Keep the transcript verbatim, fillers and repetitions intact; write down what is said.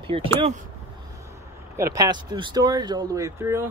Here too. Got a pass-through storage all the way through.